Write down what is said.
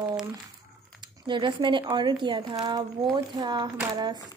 जो ड्रेस मैंने ऑर्डर किया था वो था हमारा।